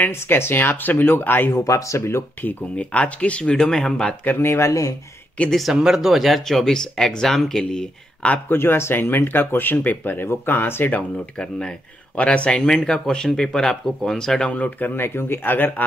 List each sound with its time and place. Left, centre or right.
0.1 s speech: left
1.5 s speech: left
2.8 s speech: left
4.4 s speech: left
5.7 s speech: centre
8.5 s speech: left
11.3 s speech: centre
14.5 s speech: left
15.0 s speech: left